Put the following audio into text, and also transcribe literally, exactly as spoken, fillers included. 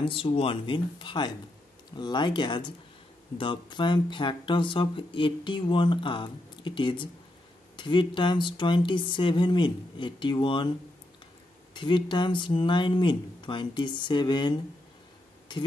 One mean five. Like as the prime factors of eighty-one are, it is three times twenty-seven mean eighty-one, three times nine mean twenty-seven, three.